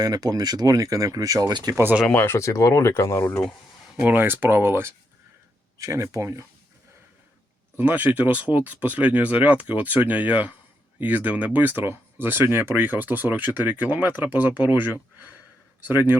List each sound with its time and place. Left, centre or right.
0.0 s speech: right
2.1 s speech: left
4.0 s speech: right
5.7 s speech: right
7.8 s speech: right